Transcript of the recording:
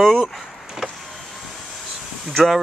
Driver.